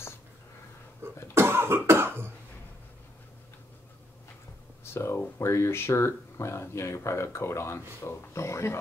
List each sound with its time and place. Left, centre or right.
1.3 s cough: right
4.9 s speech: left